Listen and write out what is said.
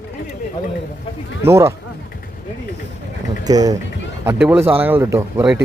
100. Okay, അടിപൊളി സാധനങ്ങൾ കേട്ടോ, വെറൈറ്റി.